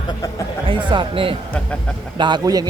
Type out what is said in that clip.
ไอสัตว์นี่ ด่ากูอย่าง